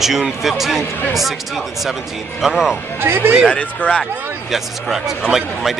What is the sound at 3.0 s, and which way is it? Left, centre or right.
Speech, right.